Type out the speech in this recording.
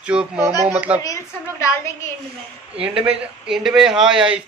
चुप मोमो मतलब रील्स हम लोग डाल देंगे एंड में। एंड में हाँ यार।